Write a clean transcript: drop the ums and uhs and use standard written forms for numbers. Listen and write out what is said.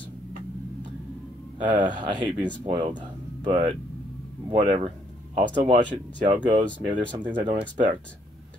I hate being spoiled, but whatever. I'll still watch it, see how it goes. Maybe there's some things I don't expect.